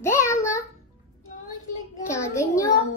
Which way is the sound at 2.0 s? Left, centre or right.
Centre.